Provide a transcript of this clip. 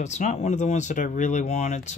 It's not one of the ones that I really wanted, so